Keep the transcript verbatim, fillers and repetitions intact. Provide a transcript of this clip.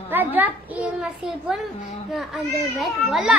Ma-drop iyang nga cellphone nga under bed. Wala.